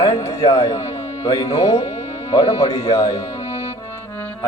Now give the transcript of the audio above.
જાય તો એનું ફળ મળી જાય.